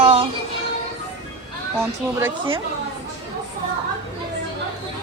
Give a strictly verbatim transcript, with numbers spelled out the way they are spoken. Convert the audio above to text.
Montumu bırakayım.